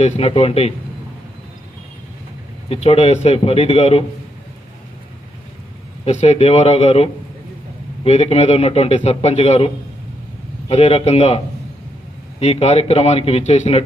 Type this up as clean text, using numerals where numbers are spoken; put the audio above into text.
చేసినటువంటి ఇచ్చోడ ఎస్ఐ ఫరీద్ గారు, ఎస్ఐ దేవారావు గారు, వేదిక మీద ఉన్నటువంటి సర్పంచ్ గారు, అదే రకంగా ఈ కార్యక్రమానికి విచ్చేసిన.